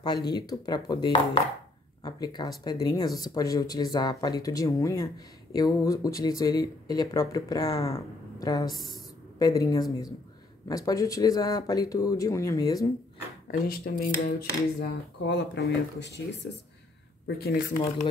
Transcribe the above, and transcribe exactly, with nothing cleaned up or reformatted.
Palito para poder aplicar as pedrinhas. Você pode utilizar palito de unha. Eu utilizo ele, ele é próprio pra, pras pedrinhas mesmo. Mas pode utilizar palito de unha mesmo. A gente também vai utilizar cola para unhas postiças, porque nesse módulo